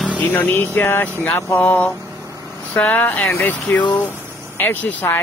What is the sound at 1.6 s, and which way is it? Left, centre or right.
Speech, left.